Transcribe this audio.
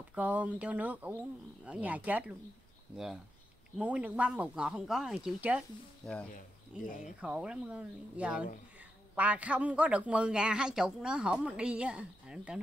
Cơm cho nước uống ở nhà chết luôn. Dạ. Muối nước mắm bột ngọt không có chịu chết. Dạ. Như vậy khổ lắm. Giờ bà không có được 10 ngàn 20 nữa hổm đi á.